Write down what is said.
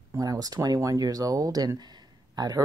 When I was 21 years old, and I'd heard